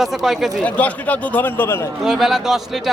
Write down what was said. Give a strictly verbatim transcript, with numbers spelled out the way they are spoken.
আছে কয় কেজি? দশ লিটার দুধ হবেন দুবেলায়। দুই বেলা দশ লিটার।